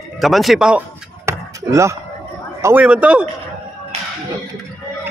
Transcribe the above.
Kamansi pa ho. La. Away man to.